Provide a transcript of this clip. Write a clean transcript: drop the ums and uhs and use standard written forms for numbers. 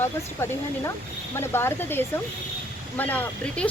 August 15న మన భారతదేశం మన బ్రిటిష్.